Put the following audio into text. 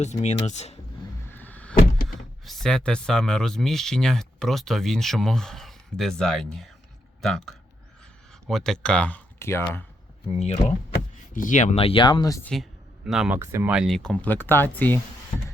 Плюс-мінус. Все те саме розміщення, просто в іншому дизайні. Так, отака Kia Niro. Є в наявності на максимальній комплектації.